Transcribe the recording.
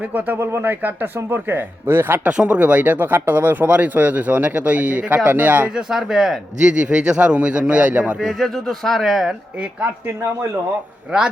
আমি কথা বলবো না এই কাঠটা সম্পর্কে। ওই খাটটা সম্পর্কে ভাই, এটা তো খাটটা ভাই সবারই চয়েস হয়েছে, অনেকে তো এই খাটটা নেয়া। পেজে সারবেন? জি জি, ফেজে স্যার এই জন্যই আইলাম আর কি। পেজে যদি সারেন, এই কাঠটির নাম হইলো রাজ।